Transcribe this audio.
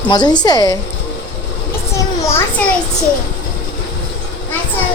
মজা হয়েছে? মজা হয়েছে।